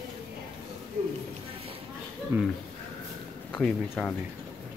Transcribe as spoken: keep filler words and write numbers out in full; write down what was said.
Mm. Creamy kani.